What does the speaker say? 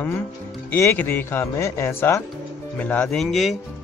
हम एक रेखा में ऐसा मिला देंगे।